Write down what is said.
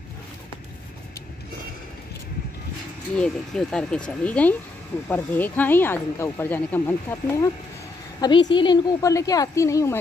ये देखिए उतर के चली गई, ऊपर देख आई। आज इनका ऊपर जाने का मन था अपने आप, अभी इसीलिए इनको ऊपर लेके आती नहीं हूँ मैं।